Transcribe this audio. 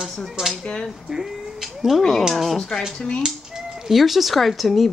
Melissa's blanket? No. Are you not subscribed to me? You're subscribed to me.